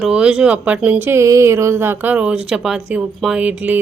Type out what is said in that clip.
రోజు అప్పటి నుంచి ఈ రోజు దాకా రోజు చపాతీ, ఉప్మా, ఇడ్లీ.